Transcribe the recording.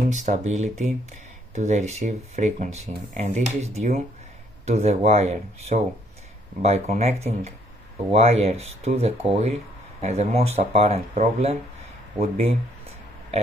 Instability to the receive frequency, and this is due to the wire. So by connecting wires to the coil, the most apparent problem would be